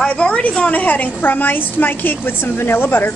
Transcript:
I've already gone ahead and crumb iced my cake with some vanilla butter.